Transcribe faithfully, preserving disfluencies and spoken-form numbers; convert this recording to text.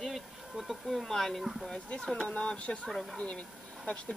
Вот такую маленькую. А здесь вон она вообще сорок девять. Так что